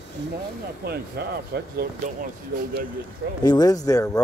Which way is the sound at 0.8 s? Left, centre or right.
Right.